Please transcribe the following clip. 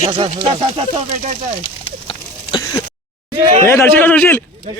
ए, धरशील का सोडशील?